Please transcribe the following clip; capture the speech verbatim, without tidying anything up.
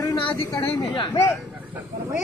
आधी कढ़ाई में।